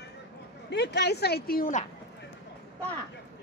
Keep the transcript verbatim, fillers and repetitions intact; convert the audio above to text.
你改赛场啦，爸。